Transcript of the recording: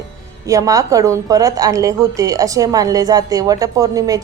यमाकडून परत आणले होते असे मानले जाते. वटपौर्णिमेच्या.